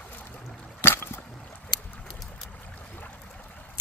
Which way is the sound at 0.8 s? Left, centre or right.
Left.